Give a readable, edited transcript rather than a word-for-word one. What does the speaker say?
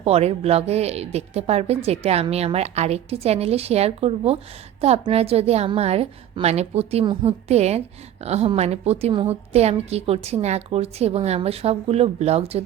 পরের ব্লগে দেখতে পারবেন, যেটা আমি আমার আরেকটি চ্যানেলে শেয়ার করব। তো আপনারা যদি আমার মানে প্রতি মুহূর্তে আমি কি করছি না করছি এবং আমার সবগুলো ব্লগ যদি